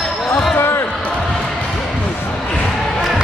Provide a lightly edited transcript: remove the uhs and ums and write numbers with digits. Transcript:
After.